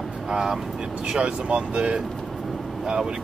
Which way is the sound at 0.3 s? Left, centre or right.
Centre.